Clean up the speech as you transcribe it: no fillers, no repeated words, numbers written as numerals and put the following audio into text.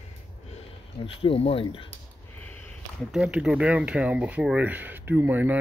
I still might. I've got to go downtown before I do my 9